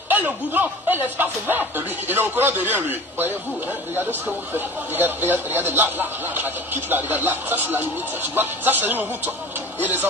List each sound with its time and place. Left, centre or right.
0.1 s speech: right
4.6 s speech: right